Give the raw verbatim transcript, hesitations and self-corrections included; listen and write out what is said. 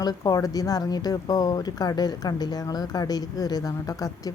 ഞങ്ങൾ കോടതിയിൽ നിന്ന് ഇറങ്ങിയിട്ട് ഇപ്പോൾ ഒരു കട കണ്ടില്ലേ, ഞങ്ങൾ കടയിൽ കയറിയതാണ് കേട്ടോ. കത്തി.